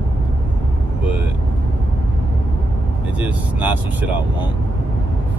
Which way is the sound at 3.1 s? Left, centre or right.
Centre.